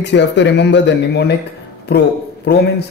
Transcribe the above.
You have to remember the mnemonic PRO. Pro means